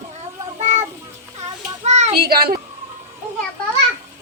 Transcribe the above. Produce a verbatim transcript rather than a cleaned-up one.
কি গান?